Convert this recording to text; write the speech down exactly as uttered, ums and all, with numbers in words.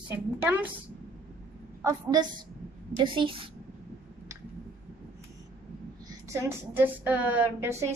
Symptoms of this disease. Since this uh, disease